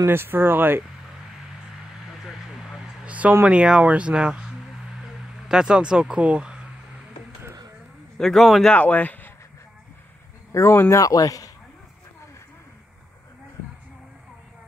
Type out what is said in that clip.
This for like so many hours now. That sounds so cool. They're going that way. They're going that way.